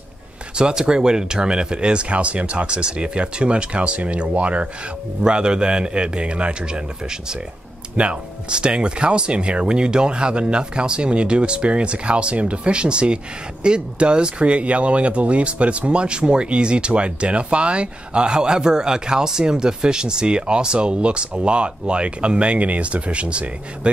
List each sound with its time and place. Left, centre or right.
0.6 s speech: right